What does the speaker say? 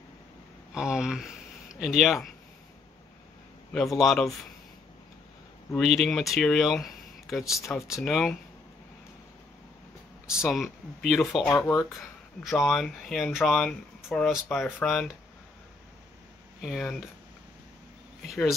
And yeah, we have a lot of reading material, good stuff to know. Some beautiful artwork drawn, hand-drawn for us by a friend. And here's